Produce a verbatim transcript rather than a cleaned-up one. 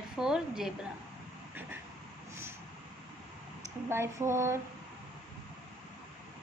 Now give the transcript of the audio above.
For zebra. Y for.